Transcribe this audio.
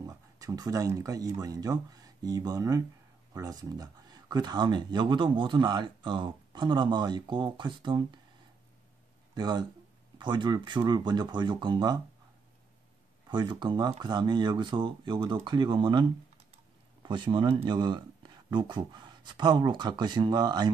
지금 두 장이니까 2번이죠. 2번을 골랐습니다. 그 다음에 여기도 모든 파노라마가 있고 custom 내가 보여줄 view를 먼저 보여줄 건가, 그 다음에 여기서 여기도 클릭하면은 보시면은 여기 look spot으로 갈 것인가 아니면.